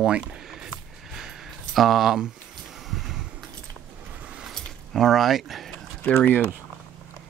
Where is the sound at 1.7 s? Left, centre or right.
Centre.